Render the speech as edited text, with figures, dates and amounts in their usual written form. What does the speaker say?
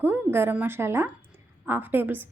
Garam masala, half table.